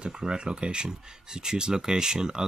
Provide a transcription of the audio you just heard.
The correct location. So choose location.